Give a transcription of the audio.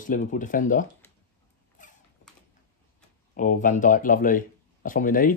Liverpool defender. Oh, Van Dijk, lovely. That's what we need.